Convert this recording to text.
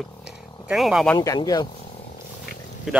Cắn bao bên cạnh chứ.